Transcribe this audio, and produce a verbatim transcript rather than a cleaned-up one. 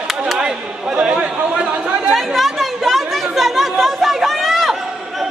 定咗定咗，精神啊，走晒佢啊！